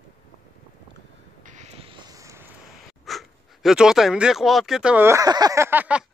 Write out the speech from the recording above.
Yo, to'xtang, bunday qilib olib ketaman.